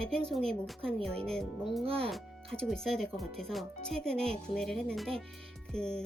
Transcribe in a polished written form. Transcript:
알팽송의 목욕하는 여인은 뭔가 가지고 있어야 될 것 같아서 최근에 구매를 했는데 그